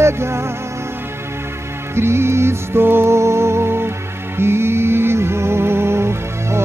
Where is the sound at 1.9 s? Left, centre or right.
Right.